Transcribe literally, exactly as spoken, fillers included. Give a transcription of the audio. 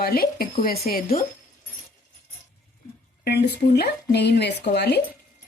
ఎక్కువ వేసేయద్దు. రెండు స్పూన్ల నెయ్యిని వేసుకోవాలి.